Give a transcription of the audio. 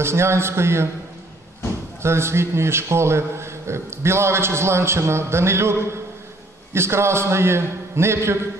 Деснянської загальноосвітньої школи, Білавич із Ланчина, Данилюк із Красної, Нип'юк.